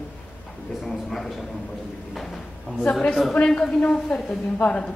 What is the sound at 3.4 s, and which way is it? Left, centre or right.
A woman's voice, centre.